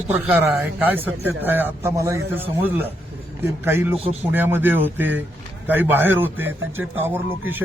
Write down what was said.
प्रकार आहे, काय सत्यता आहे, आता मला इथे समजलं की काही लोक पुण्यामध्ये होते, काही बाहेर होते, त्यांचे टावर लोकेशन.